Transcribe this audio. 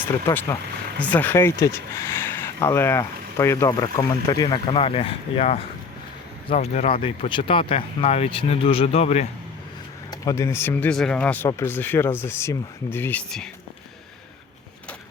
Точно захейтять, але то є добре. Коментарі на каналі я завжди радий почитати, навіть не дуже добрі. 1,7 дизель у нас Opel Zafira за 7200.